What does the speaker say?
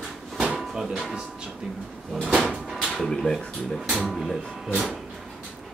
Oh, there's this shouting. So relax, relax, relax.